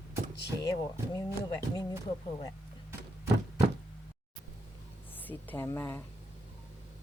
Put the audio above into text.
ချေဝ မျိုးမျိုးပဲ မျိုးမျိုးဖုံဖုံပဲ။ စီထဲမှာ။